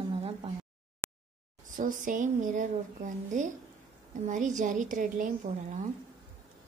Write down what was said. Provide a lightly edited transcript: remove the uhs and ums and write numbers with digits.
நம்ம தான் பண்ணணும். So same mirror work வந்து இந்த மாதிரி ஜரி த்ரெட்லேயும் போடலாம்.